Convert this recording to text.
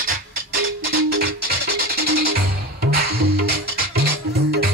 (no speech)